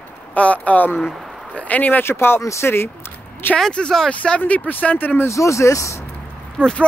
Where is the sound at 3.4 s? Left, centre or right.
Left.